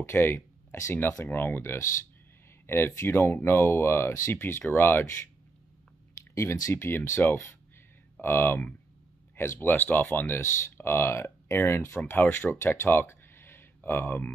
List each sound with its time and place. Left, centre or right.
0.0 s speech: left
6.3 s speech: left
6.7 s speech: left